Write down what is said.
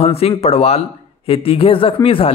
मोहनसिंग पडवाल हे तिघे जखमी झाले.